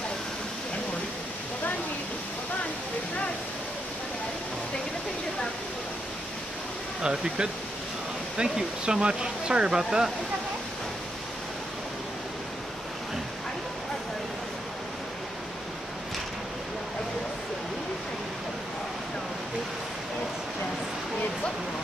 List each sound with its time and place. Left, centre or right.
7.0 s speech: centre